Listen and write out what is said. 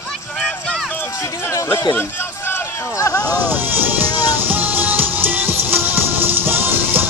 Look at him. Oh.